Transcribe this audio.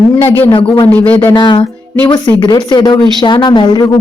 ಸಣ್ಣಗೆ ನಗುವ ನಿವೇದನ, ನೀವು ಸಿಗರೇಟ್ ಸೇದೋ ವಿಷಯ ನಮ್ಮೆಲ್ರಿಗೂ.